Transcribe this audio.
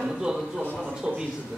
怎么做都做的那么臭屁似的。